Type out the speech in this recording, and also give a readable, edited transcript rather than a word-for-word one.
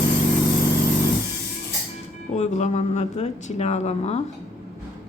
Bu uygulamanın adı cilalama.